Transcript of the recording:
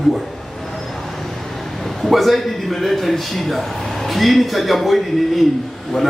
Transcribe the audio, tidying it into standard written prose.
Kubwa zaidi limeleta shida. Kiini cha jambo hili ni nini?